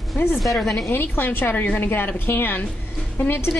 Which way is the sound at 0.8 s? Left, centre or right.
Left.